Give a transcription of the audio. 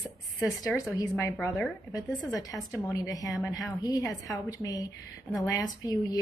Sister, so he's my brother. But this is a testimony to him and how he has helped me in the last few years.